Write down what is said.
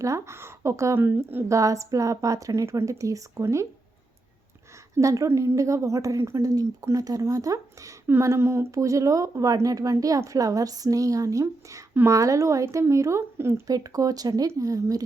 ఇట్లా ఒక గాజు పాత్ర అనేటువంటి తీసుకొని దాంట్లో నిండుగా వాటర్ అనేటువంటిది నింపుకున్న తర్వాత మనము పూజలో వాడినటువంటి ఆ ఫ్లవర్స్ని కానీ మాలలు అయితే మీరు పెట్టుకోవచ్చండి. మీరు.